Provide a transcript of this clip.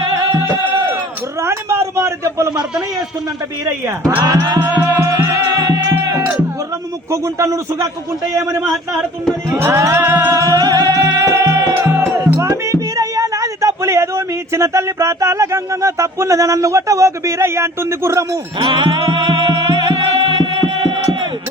గుర్రాన్ని మారు మారు దెబ్బలు మర్దన చేస్తుందంట బీరయ్య. గుర్రము ముక్కుగుంట నుడుసుగక్కుకుంటే ఏమని మాట్లాడుతున్నది? స్వామి బీరయ్య, నాది తప్పు లేదు, మీ చిన్న తల్లి ప్రాతాల గంగంగా తప్పున్నది, నన్ను కొట్టబోకు బీరయ్య అంటుంది గుర్రము.